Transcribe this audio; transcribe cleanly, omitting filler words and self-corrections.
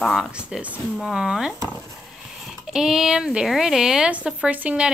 Box this month. And there it is. The first thing that